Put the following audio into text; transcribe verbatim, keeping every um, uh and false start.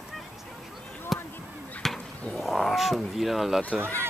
Boah, schon wieder Latte.